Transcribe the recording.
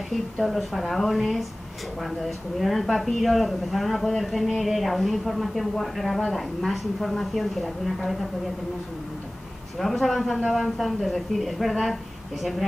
Egipto, los faraones, cuando descubrieron el papiro, lo que empezaron a poder tener era una información grabada y más información que la que una cabeza podía tener en su momento. Si vamos avanzando, avanzando, es decir, es verdad que siempre